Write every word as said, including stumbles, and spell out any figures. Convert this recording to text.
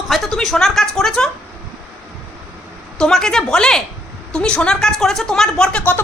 হয়তো তুমি সোনার কাজ করেছো, তোমাকে যে বলে তুমি সোনার কাজ করেছো, তোমার বরকে কত।